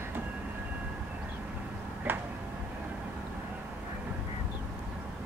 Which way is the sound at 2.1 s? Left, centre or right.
Right.